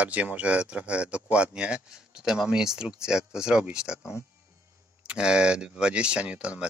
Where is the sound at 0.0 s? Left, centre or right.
Right.